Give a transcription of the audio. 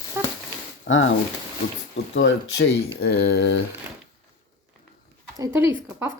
А, от то чий? Це італійська паска.